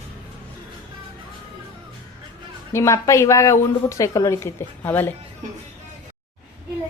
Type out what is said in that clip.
ನಿಮ್ಮ ಅಪ್ಪ ಇವಾಗ ಉಂಡ್ಬಿಟ್ಟು ಸೈಕಲ್ ಹೊಡಿತೈತೆ ಅವಲೇ. ಇಲ್ಲ.